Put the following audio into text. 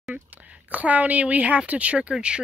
Clownie, we have to trick or treat.